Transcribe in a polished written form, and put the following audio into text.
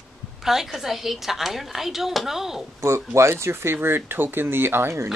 Probably because I hate to iron. I don't know. But why is your favorite token the iron?